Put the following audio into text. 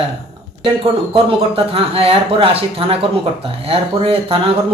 কর্মকর্তা, এরপরে আসি থানা কর্মকর্তা, এরপরে থানা।